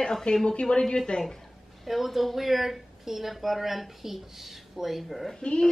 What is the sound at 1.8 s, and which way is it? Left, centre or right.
Speech, centre.